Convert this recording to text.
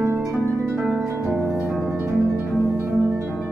(no speech)